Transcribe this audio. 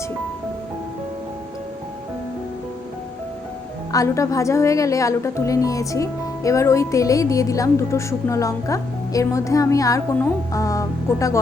আলুটা ভাজা হয়ে গেলে আলুটা তুলে নিয়েছি। এবার ওই তেলেই দিয়ে দিলাম দুটো শুকনো লঙ্কা। এর মধ্যে আমি আর কোনো গোটা।